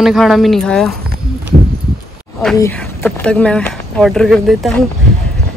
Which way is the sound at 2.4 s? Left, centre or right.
Centre.